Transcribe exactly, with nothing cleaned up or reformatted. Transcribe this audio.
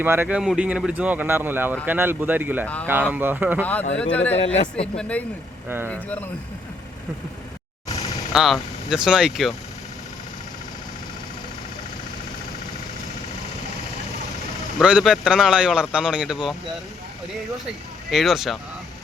മാരൊക്കെ മുടി ഇങ്ങനെ പിടിച്ച് നോക്കണ്ടായിരുന്നില്ല, അവർക്ക് തന്നെ അത്ഭുതമായിരിക്കുമല്ലേ കാണുമ്പോ. ആ, ജസ്റ്റ് ഒന്ന് അയക്കോ ബ്രോ? ഇതിപ്പോ എത്ര നാളായി വളർത്താൻ തുടങ്ങിയിട്ട് ഇപ്പോ? ഒരു ഏഴ് വർഷമായി. ഏഴ് വർഷം.